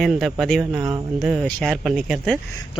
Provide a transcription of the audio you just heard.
இந்த பதிவை நான் வந்து ஷேர் பண்ணிக்கிறது.